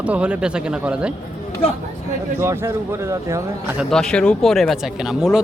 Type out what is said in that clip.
কত হলে বেচা কেনা করা যায়? 10-এর উপরে যেতে হবে। আচ্ছা, 10-এর উপরে বেচা কেনা। মূলত।